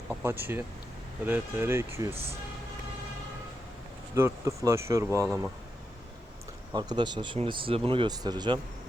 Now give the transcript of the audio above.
Apache RTR 200 dörtlü flaşör bağlama. Arkadaşlar, şimdi size bunu göstereceğim.